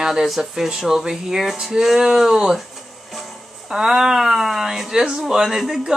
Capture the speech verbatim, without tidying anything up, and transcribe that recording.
Now there's a fish over here too. Ah, I just wanted to go.